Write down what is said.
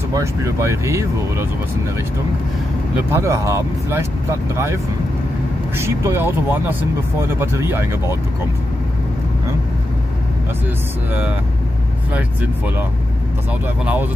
Zum Beispiel bei Rewe oder sowas in der Richtung eine Panne haben, vielleicht einen platten Reifen, schiebt euer Auto woanders hin, bevor ihr eine Batterie eingebaut bekommt. Ja? Das ist vielleicht sinnvoller, das Auto einfach nach Hause